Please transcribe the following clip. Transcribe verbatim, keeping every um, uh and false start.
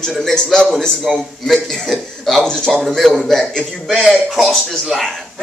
To the next level, and this is gonna make I was just talking to Mel in the back. If you bad, cross this line.